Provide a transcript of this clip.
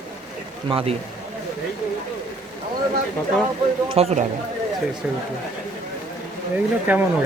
মাদি। কত? 600 টাকা। 600 রুপিয়া। এইগুলো কেমন?